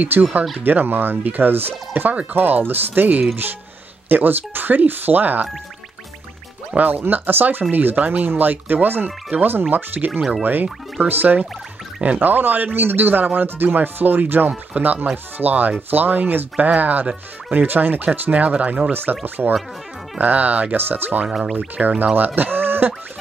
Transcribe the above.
Too hard to get them on, because if I recall, the stage, it was pretty flat. Well, not, aside from these, but I mean, like, there wasn't much to get in your way, per se. And, oh no, I didn't mean to do that. I wanted to do my floaty jump, but not my fly. Flying is bad when you're trying to catch Nabbit. I noticed that before. Ah, I guess that's fine. I don't really care now that.